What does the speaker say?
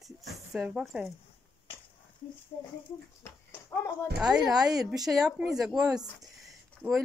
Sev bakayım. Hiç sevmedim ki. Ama bak. Hayır hayır, bir şey yapmayacak. O.